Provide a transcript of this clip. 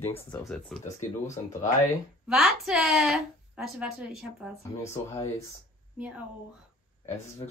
Dingsens aufsetzen. Das geht los in 3. Warte! Warte, warte, ich hab was. Mir ist so heiß. Mir auch. Es ist wirklich.